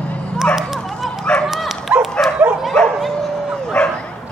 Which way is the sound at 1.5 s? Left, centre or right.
Centre.